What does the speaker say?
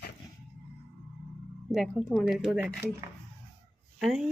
দেখো, তোমাদেরকেও দেখাই।